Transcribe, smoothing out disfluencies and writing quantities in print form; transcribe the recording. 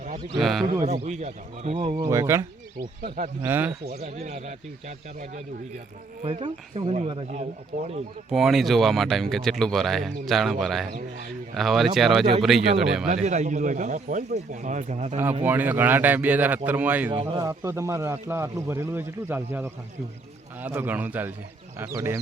હા. હોય કણ, હા. હોય કેમ કેમ ઘણી વાર હતી? પોણી જોવા માટે એમ કે કેટલું ભરાય છે, ચારણ ભરાય છે. સવારે 4 વાગે ઉભરાઈ ગયો તો ડેમ મારે. આવી ગયું હોય કેમ? હા, ઘણા. હા, પોણી તો ઘણા ટાઈમ 2017માં આવી ગયું. અરે, આ તો તમારે આટલું ભરેલું હોય, કેટલું ચાલશે? આ તો ખાસું. આ તો ઘણું ચાલશે, આખો ડેમ.